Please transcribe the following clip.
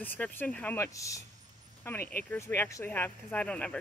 Description how many acres we actually have, because I don't ever